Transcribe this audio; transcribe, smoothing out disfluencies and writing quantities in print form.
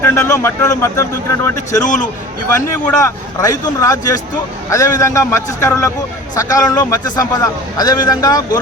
టెండర్లో మట్టలు దుంకినటువంటి చెరువులు, ఇవన్నీ కూడా రైతును రాజు చేస్తూ, అదేవిధంగా మత్స్యకారులకు సకాలంలో మత్స్య సంపద, అదేవిధంగా.